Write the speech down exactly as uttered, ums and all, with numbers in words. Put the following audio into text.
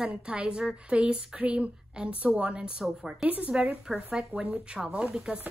Sanitizer, face cream, and so on and so forth. This is very perfect when you travel because